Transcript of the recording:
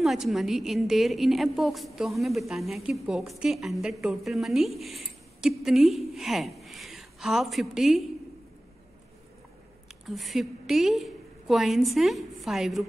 Much money in there in a box. तो हमें बताना है कि बॉक्स के अंदर टोटल मनी कितनी है। हाफ 50 कॉइन्स हैं 5।